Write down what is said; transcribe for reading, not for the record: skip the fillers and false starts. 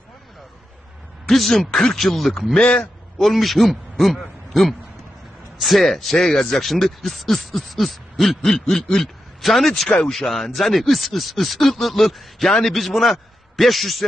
Bizim 40 yıllık M olmuş hım hım hım. S, S yazacak şimdi. Is is is is. Hıl hıl hıl hıl. Canı çıkıyor uşağın. Canı ıs ıs ıs ıl ıl ıl. Yani biz buna 500 sene.